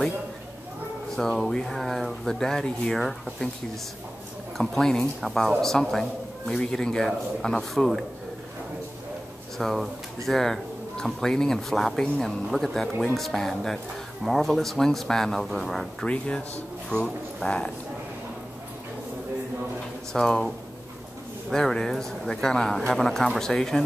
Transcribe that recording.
So we have the daddy here. I think he's complaining about something. Maybe he didn't get enough food. So he's there complaining and flapping, and look at that wingspan, that marvelous wingspan of the Rodrigues fruit bat. So there it is. They're kind of having a conversation.